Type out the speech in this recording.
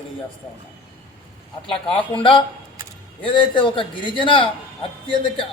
తెలియజేస్తూ ఉన్నాం. అట్లా కాకుండా ఏదైతే ఒక గిరిజన అత్యధిక